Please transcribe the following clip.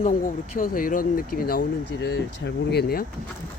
방법으로 키워서 이런 느낌이 나오는지를 잘 모르겠네요.